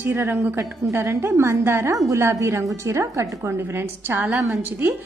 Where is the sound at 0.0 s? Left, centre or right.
Right.